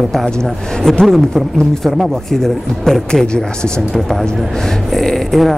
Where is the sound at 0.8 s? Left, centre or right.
Centre.